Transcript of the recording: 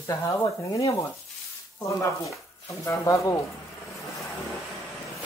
Usaha apa jenenge ini apa, Mas? Sembako. Sembako.